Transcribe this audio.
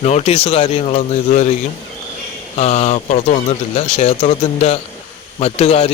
Notice കാര്യങ്ങളൊന്നും ഇതുവരെയും പുറത്തു വന്നിട്ടില്ല. ക്ഷേത്രത്തിന്റെ മറ്റു.